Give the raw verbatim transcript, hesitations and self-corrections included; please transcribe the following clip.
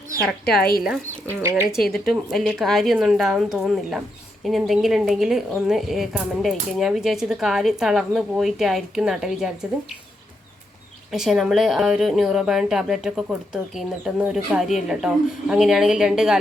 Correct ആയില്ല. അങ്ങനെ ചെയ്തിട്ടും വലിയ കാര്യമൊന്നും ഉണ്ടാവും തോന്നുന്നില്ല. ഇനി എന്തെങ്കിലും ഉണ്ടെങ്കിൽ ഒന്ന് കമൻറ്റ് അയക്കുക. ഞാൻ വിചാരിച്ചത് കാല് തളർന്ന് പോയിട്ടായിരിക്കും എന്നാട്ടോ വിചാരിച്ചത്. പക്ഷേ നമ്മൾ ആ ഒരു ന്യൂറോബയോൺ ടാബ്ലറ്റൊക്കെ കൊടുത്തു നോക്കി, എന്നിട്ടൊന്നും ഒരു കാര്യമില്ല കേട്ടോ. അങ്ങനെയാണെങ്കിൽ രണ്ട് കാലം.